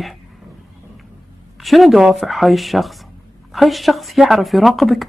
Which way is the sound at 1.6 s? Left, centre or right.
Centre.